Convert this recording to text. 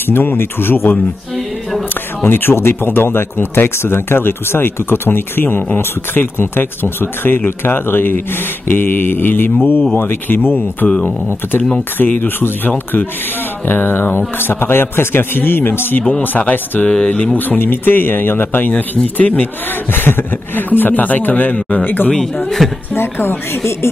Sinon, on est toujours dépendant d'un contexte, d'un cadre et tout ça, et que quand on écrit, on se crée le contexte, on se crée le cadre et les mots. Bon, avec les mots, on peut tellement créer de choses différentes que ça paraît presque infini, même si bon, ça reste, les mots sont limités, il n'y en a pas une infinité, mais ça paraît quand même. Est grande. Oui. D'accord. Et